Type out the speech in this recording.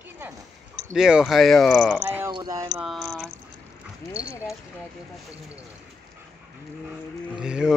レオおはよう。おはようございます。レオらしくないとよかったね、レオ。レオ。